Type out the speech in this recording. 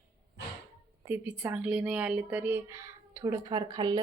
ते बी चांगले नाही आले तरी थोडंफार खाल्लं.